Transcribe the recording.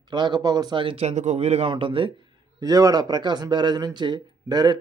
రాకపోకలు సాగించేందుకు వీలుగా ఉంటుంది. విజయవాడ ప్రకాశం బ్యారేజ్ నుంచి డైరెక్ట్.